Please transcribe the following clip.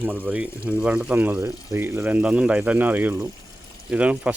Mulberry എന്ന് പറഞ്ഞിട്ട് തന്നത്. എന്താണെന്നുണ്ടായി തന്നെ അറിയുള്ളൂ. ഇതാണ് ഫസ്റ്റ്.